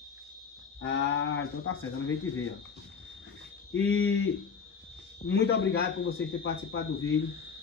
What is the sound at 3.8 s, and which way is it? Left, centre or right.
A man's voice, left.